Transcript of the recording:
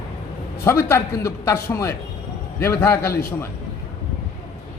সবই তার, কিন্তু তার সময়, র্যাবে থাকাকালীন সময়।